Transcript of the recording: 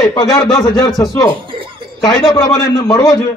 પગાર 10,600 કાયદા પ્રમાણે એમને મળવો જોઈએ.